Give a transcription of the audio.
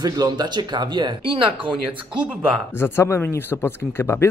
Wygląda ciekawie. I na koniec kubba. Za całe menu w sopockim kebabie